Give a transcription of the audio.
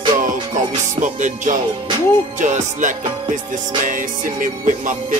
Bro, cause we smoke the Joe. Just like a businessman, see me with my business.